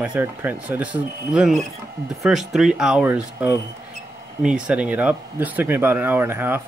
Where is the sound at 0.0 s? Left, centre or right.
Centre.